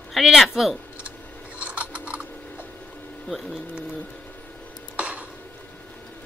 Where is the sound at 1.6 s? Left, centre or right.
Right.